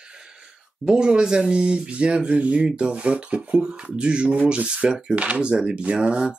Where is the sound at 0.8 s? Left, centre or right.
Centre.